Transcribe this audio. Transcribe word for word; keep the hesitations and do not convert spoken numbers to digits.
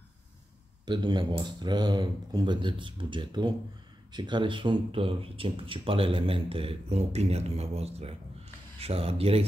Pe dumneavoastră, cum vedeți bugetul și care sunt, să zicem, principalele elemente, în opinia dumneavoastră și a direcției?